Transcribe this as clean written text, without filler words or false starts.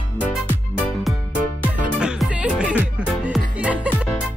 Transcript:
Sí.